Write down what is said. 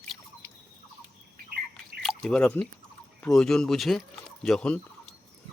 এবার আপনি প্রয়োজন বুঝে যখন।